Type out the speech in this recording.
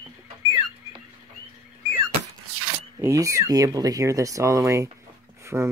You used to be able to hear this all the way from